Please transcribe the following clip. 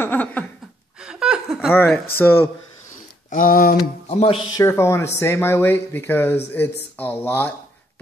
All right, so I'm not sure if I want to say my weight because it's a lot.